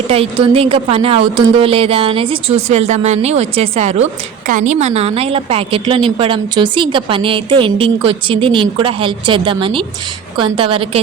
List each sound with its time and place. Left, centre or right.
0.1 s a woman's voice: right